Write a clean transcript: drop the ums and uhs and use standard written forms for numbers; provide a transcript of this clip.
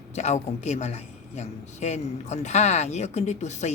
จะเอาของเกมอะไร อย่างเช่น Contra อย่างนี้ก็ขึ้นด้วยตัว C.